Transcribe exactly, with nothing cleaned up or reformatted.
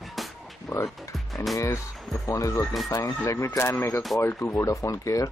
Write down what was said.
But anyways, the phone is working fine. Let me try and make a call to Vodafone Care.